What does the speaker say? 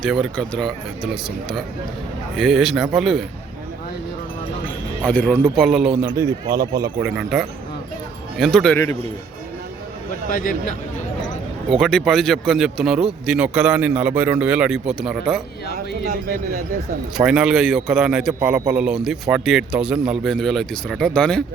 దేవరకద్ర ఎద్దుల సంత. వేసిన పళ్ళు ఇవి? అది రెండు పళ్ళలో ఉందంటే ఇది పాల పళ్ళ కూడానంట. ఎంత ఉంటాయి రేటు ఇప్పుడు ఇవి? 1.10 చెప్పుకొని చెప్తున్నారు. దీని ఒక్కదాన్ని 42,000 అడిగిపోతున్నారట. ఫైనల్గా ఇది ఒక్కదాన్ని అయితే పాల పళ్ళలో ఉంది. 48,000, 48,000 అయితే ఇస్తారట. దాని.